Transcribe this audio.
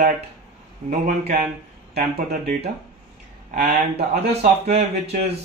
That no one can tamper the data. And the other software which is